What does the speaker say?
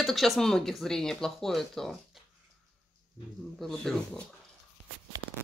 Так сейчас у многих зрение плохое, то было бы неплохо.